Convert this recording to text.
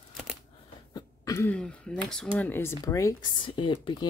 Next one is Breaks. It began.